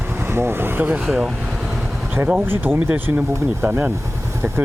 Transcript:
뭐 어쩌겠어요. 제가 혹시 도움이 될 수 있는 부분이 있다면 댓글.